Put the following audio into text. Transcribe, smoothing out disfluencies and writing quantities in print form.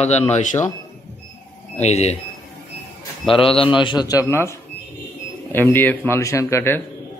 12,900। এই যে 12,900 হচ্ছে আপনার এমডিএফ মালয়েশিয়ান কাঠের।